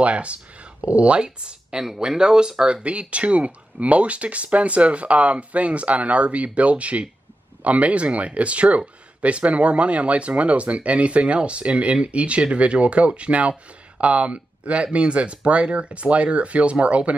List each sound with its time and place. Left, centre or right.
0.0 s speech: right
2.8 s speech: right